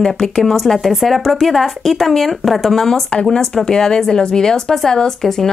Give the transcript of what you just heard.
Apliquemos la tercera propiedad y también retomamos algunas propiedades de los videos pasados que si no